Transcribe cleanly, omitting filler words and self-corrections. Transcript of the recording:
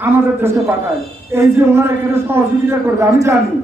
আমাদের দেশে পাঠায়। এই যে ওনারা এখানে সহযোগিতা করবে আমি জানি।